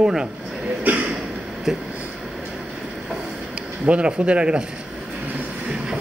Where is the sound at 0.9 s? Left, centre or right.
Right.